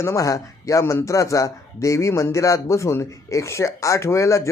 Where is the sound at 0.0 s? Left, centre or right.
Left.